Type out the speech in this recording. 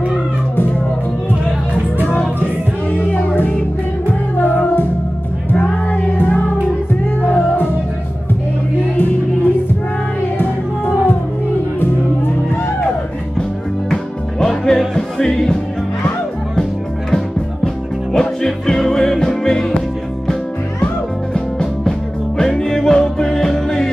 Start to see a weeping willow crying on his pillow. Maybe he's crying for me. Why can't you see what you're doing to me when you won't believe?